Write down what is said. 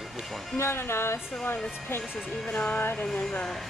Which one? No. It's the one that's painted says even odd, and there's a.